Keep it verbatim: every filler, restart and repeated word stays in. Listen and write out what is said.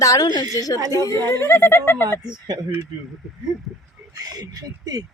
দারুণ হচ্ছে সত্যি। সত্যি।